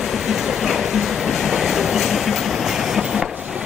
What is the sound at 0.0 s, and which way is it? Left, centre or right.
Train, centre.